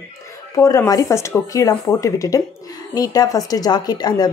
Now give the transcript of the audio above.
போடுற மாதிரி ஃபஸ்ட்டு கொக்கியெல்லாம் போட்டு விட்டுட்டு நீட்டாக ஃபஸ்ட்டு ஜாக்கெட் அந்த.